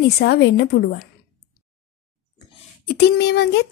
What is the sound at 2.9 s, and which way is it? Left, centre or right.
Speech, left.